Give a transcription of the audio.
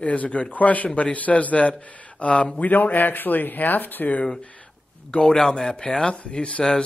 Is a good question, but he says that we don't actually have to go down that path. He says